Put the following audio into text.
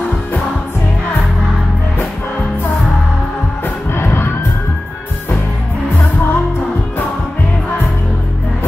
그냥.